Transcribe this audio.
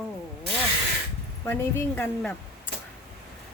โอ้โห วันนี้วิ่งกันแบบ